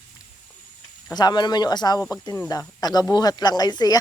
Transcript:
Kasama naman yung asawa pagtinda. Tagabuhat lang ay siya.